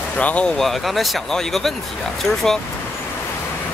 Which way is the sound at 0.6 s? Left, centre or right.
Centre.